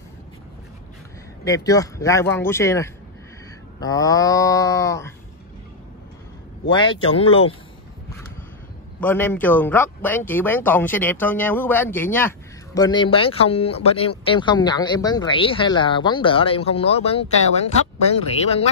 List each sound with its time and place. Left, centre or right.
1.4 s speech: centre
6.7 s speech: centre
9.0 s speech: centre; by 18.7 s left